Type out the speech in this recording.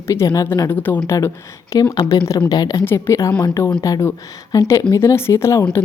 జనార్దన్ అడుగుతూ ఉంటాడు. కేం అభ్యంతరం డాడ్ అని చెప్పి రామ్ అంటూ ఉంటాడు. అంటే మిథున సీతలా ఉంటుంది.